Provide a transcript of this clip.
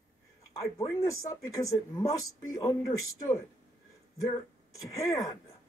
I bring this up because it must be understood. There can